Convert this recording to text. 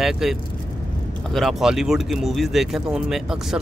है कि अगर आप हॉलीवुड की मूवीज़ देखें तो उनमें अक्सर।